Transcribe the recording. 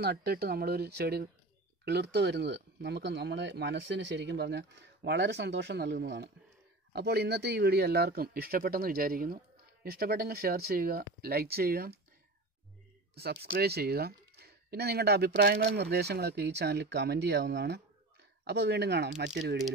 നട്ടിട്ട് നമ്മളൊരു ചെടി കിളിർത്ത് വരുന്നത് നമുക്ക് നമ്മുടെ മനസ്സിന് ശരിക്കും പറഞ്ഞാൽ വളരെ സന്തോഷം നൽകുന്നതാണ്. അപ്പോൾ ഇന്നത്തെ ഈ വീഡിയോ എല്ലാവർക്കും ഇഷ്ടപ്പെട്ടെന്ന് വിചാരിക്കുന്നു. ഇഷ്ടപ്പെട്ടെങ്കിൽ ഷെയർ ചെയ്യുക, ലൈക്ക് ചെയ്യുക, സബ്സ്ക്രൈബ് ചെയ്യുക. പിന്നെ നിങ്ങളുടെ അഭിപ്രായങ്ങളും നിർദ്ദേശങ്ങളൊക്കെ ഈ ചാനലിൽ കമൻറ്റ് ചെയ്യാവുന്നതാണ്. അപ്പോൾ വീണ്ടും കാണാം മറ്റൊരു വീഡിയോയിൽ.